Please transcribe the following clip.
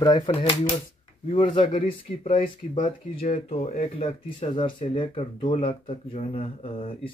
Rifle है viewers. Viewers अगर इसकी प्राइस की बात की जाए तो 1,30,000 से लेकर 2 लाख तक जो है ना इस।